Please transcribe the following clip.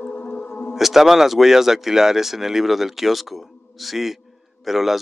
Estaban las huellas dactilares en el libro del kiosco, sí, pero las